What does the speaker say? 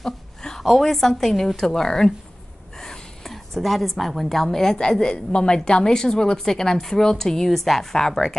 Always something new to learn. So that is my one Dalmatian. Well, my Dalmatians were lipstick, and I'm thrilled to use that fabric.